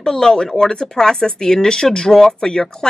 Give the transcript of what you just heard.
Below in order to process the initial draw for your claim.